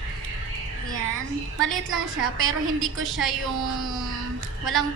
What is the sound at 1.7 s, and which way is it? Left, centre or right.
Speech, right.